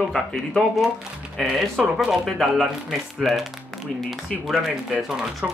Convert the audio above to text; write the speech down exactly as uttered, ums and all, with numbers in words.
Cacche di topo, eh, e sono prodotte dalla Nestlé, quindi sicuramente sono al cioccolato.